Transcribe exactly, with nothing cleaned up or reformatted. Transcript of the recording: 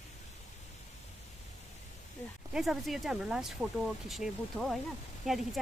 Guys, अब चाहिँ यो चाहिँ हाम्रो लास्ट फोटो खिच्ने बुथ हो, होइन। यहाँदेखि चाहिँ।